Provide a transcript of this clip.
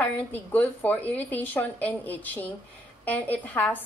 Apparently good for irritation and itching, and it has